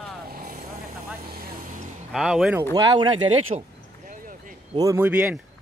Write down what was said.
Ah, bueno, wow, una derecho. Uy, muy bien.